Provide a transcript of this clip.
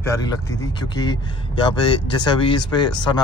प्यारी लगती थी, क्योंकि यहाँ पे जैसे अभी इस पे सन।